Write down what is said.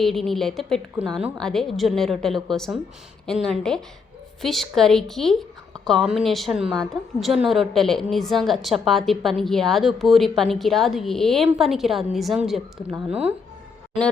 వేడి నీళ్ళు అయితే పెట్టుకున్నాను, అదే జొన్న రొట్టెల కోసం. ఎందుకంటే ఫిష్ కర్రీకి కాంబినేషన్ మాత్రం జొన్న రొట్టెలే. నిజంగా చపాతీ పనికి రాదు, పూరి పనికి రాదు, ఏం పనికి రాదు, నిజంగా చెప్తున్నాను. జొన్న.